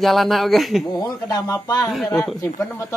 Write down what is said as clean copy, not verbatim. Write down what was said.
Jalanna oge. Muhun kedah mapah simpen motor.